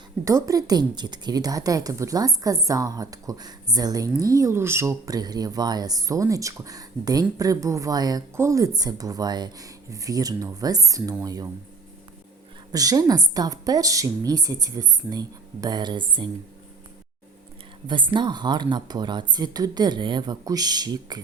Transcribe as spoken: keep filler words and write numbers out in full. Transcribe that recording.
Добрий день, дітки! Відгадайте, будь ласка, загадку. Зеленіє лужок, пригріває сонечко, день прибуває. Коли це буває? Вірно, весною. Вже настав перший місяць весни, березень. Весна гарна пора, цвітуть дерева, кущі,